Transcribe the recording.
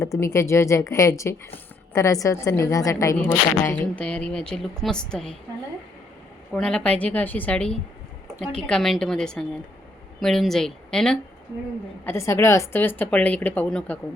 तुम्ही काय जज आहे का याचे? तर असंच निघाचा टाईम होत आला आहे. तयारी व्हायचे लुक मस्त आहे. कोणाला पाहिजे का अशी साडी? नक्की कमेंटमध्ये सांगा, मिळून जाईल, है ना? आता सगळं अस्तव्यस्त पडलं, इकडे पाहू नका कोणी.